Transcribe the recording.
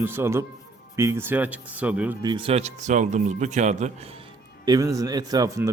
Alıp bilgisayar çıktısı alıyoruz. Bilgisayar çıktısı aldığımız bu kağıdı evinizin etrafında.